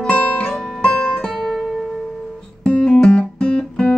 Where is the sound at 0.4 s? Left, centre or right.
Centre.